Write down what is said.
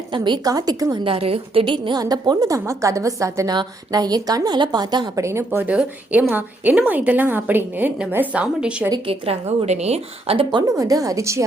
தம்பி கார்த்திக்கு வந்தாரு. திடீர்னு அந்த பொண்ணு தாமா கதவை சாத்தினா, நான் என் கண்ணால பார்த்தேன் அப்படின்னு போது, ஏமா என்னம்மா இதெல்லாம் அப்படின்னு நம்ம சாமுண்டீஸ்வரி கேட்குறாங்க. உடனே அந்த பொண்ணு வந்து அதிர்ச்சியா.